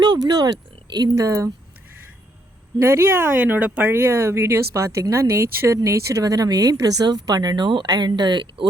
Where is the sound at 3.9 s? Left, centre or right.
Right.